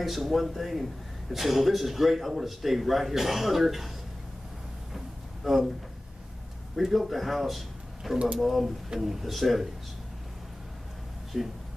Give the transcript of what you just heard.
And one thing and say, well, this is great, I'm going to stay right here. My mother, we built a house for my mom in the 70s. She